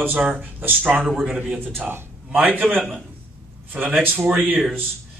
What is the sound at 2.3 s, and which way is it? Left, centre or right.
Speech, right.